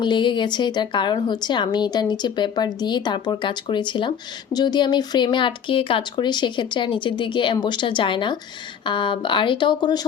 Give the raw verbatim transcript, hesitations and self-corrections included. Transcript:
লেগে গেছে। এটার কারণ হচ্ছে আমি এটা নিচে পেপার দিয়ে তারপর কাজ করেছিলাম। যদি আমি ফ্রেমে আটকে কাজ করি সেক্ষেত্রে আর নিচের দিকে এমবোসটা যায় না। আর এটাও কোনো।